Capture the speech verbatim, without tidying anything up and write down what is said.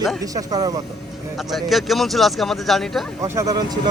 বিশ্বাস করার মতো। আচ্ছা, কে- কেমন ছিল আজকে আমাদের জার্নিটা? অসাধারণ ছিল।